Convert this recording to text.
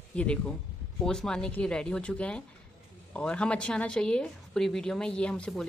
ये देखो पोस्ट मारने के लिए रेडी हो चुके हैं और हम अच्छे आना चाहिए पूरी वीडियो में, ये हमसे बोले।